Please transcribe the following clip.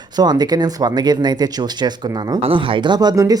So అందుకే నేను స్వర్ణగిరిని అయితే చూస్ చేసుకున్నాను. మనం హైదరాబాద్ నుండి